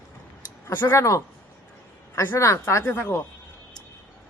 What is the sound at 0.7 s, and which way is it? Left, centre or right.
Speech, left.